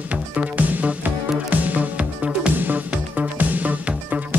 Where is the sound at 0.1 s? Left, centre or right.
Right.